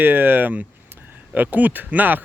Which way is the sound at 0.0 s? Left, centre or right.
Right.